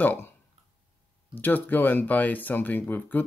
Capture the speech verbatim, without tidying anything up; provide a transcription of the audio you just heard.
No. Just go and buy something with good